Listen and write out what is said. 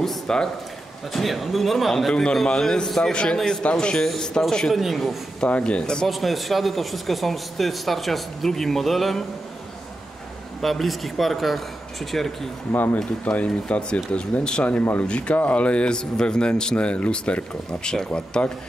Tak? Znaczy nie, on był normalny. On był normalny, stał się treningów. Tak jest. Te boczne ślady to wszystko są starcia z drugim modelem. Na bliskich parkach przycierki. Mamy tutaj imitację też wnętrza, nie ma ludzika, ale jest wewnętrzne lusterko na przykład, tak?